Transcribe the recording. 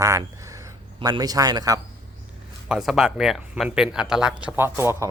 าน มันไม่ใช่นะครับ ขวานสะบักเนี่ยมันเป็นอัตลักษณ์เฉพาะตัวของ